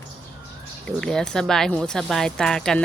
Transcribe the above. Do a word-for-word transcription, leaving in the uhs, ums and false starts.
ดูแล้วสบายหูสบายตากัน